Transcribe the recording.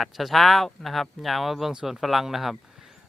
เช้าๆนะครับย่างมาเบิ่งสวนฝรั่งนะครับ